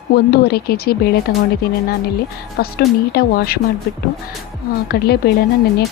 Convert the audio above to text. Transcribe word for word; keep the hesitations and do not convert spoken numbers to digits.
ಒಂದೂವರೆ K G ಬೇಳೆ ತಗೊಂಡಿದ್ದೀನಿ ನಾನಿಲ್ಲಿ. ಫಸ್ಟು ನೀಟಾಗಿ ವಾಶ್ ಮಾಡಿಬಿಟ್ಟು ಕಡಲೆಬೇಳೆನ ನೆನೆಯಕ್ಕೆ.